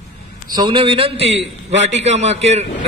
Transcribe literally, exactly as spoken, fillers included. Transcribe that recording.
સૌને વિનંતી વાટિકામાં કે.